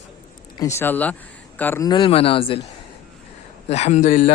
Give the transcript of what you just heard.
ഇൻഷാല്ലാ ഖർനുൽ മനാസിൽ. അൽഹംദുലില്ലാ.